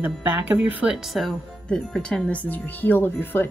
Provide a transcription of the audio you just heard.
The back of your foot, so pretend this is your heel of your foot.